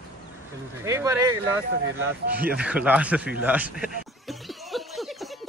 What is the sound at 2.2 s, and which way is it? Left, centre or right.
Speech, right.